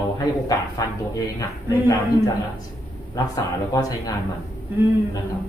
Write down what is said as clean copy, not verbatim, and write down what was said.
ให้โอกาสฟันตัวเองอ่ะในการที่จะ รักษาแล้วก็ใช้งานมัน นะครับ